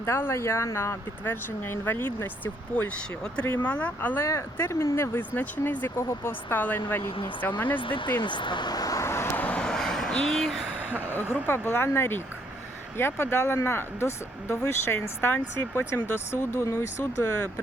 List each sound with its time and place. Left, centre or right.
0.0 s speech: left
4.2 s speech: left
5.4 s speech: left
6.0 s speech: left
6.5 s speech: left
8.7 s vehicle: left
9.0 s vehicle: left
9.4 s vehicle: left
9.6 s a sound: centre
11.4 s speech: left